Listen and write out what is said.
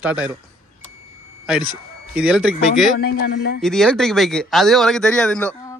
Start ஆயிரும். ஆயிடுச்சு. இது எலக்ட்ரிக் பைக்கு. இது எலக்ட்ரிக் பைக்கு, அதுவே உனக்கு தெரியாது இன்னும்.